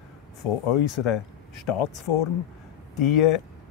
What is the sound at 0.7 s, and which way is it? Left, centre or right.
Speech, left.